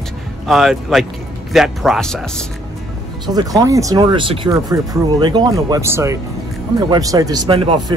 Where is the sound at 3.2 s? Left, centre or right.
Centre.